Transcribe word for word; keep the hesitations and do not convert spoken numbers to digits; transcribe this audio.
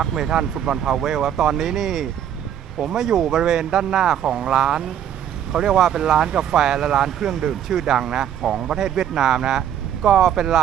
เมทัลฟุตบอลทาวเวลครับตอนนี้นี่ ผมมาอยู่บริเวณด้านหน้าของร้าน เขาเรียกว่าเป็นร้านกาแฟและร้านเครื่องดื่มชื่อดังนะของประเทศเวียดนามนะ ก็เป็นร้าน